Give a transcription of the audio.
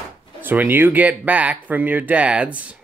So when you get back from your dad's,